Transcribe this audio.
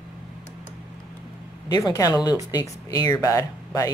Different kind of lipsticks, everybody, by